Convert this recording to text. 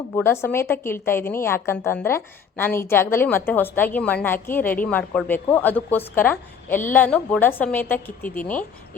ಬುಡ ಸಮೇತ ಕೀಳ್ತಾ ಇದ್ದೀನಿ. ಯಾಕಂತಂದರೆ ನಾನು ಈ ಜಾಗದಲ್ಲಿ ಮತ್ತೆ ಹೊಸದಾಗಿ ಮಣ್ಣು ಹಾಕಿ ರೆಡಿ ಮಾಡ್ಕೊಳ್ಬೇಕು. ಅದಕ್ಕೋಸ್ಕರ ಎಲ್ಲನೂ ಬುಡ ಸಮೇತ ಕಿತ್ತಿದ್ದೀನಿ.